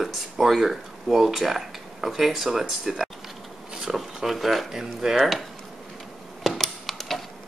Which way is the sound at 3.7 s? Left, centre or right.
Centre.